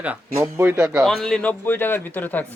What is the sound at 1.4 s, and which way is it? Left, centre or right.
A man's voice, left.